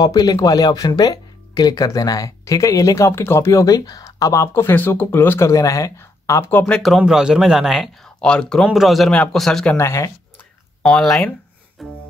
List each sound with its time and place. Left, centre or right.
0.0 s speech: left
4.6 s speech: left
5.5 s speech: left
5.9 s a sound: left
6.6 s a man's voice: centre
7.1 s speech: centre
8.2 s speech: centre
8.6 s a man's voice: centre
9.1 s a man's voice: centre
9.8 s speech: left
10.8 s speech: centre
11.8 s music: centre